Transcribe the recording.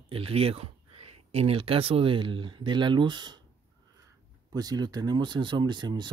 El riego. En el caso de la luz, pues si lo tenemos en sombra y semisombra,